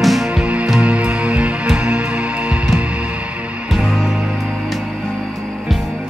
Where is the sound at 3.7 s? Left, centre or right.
Centre.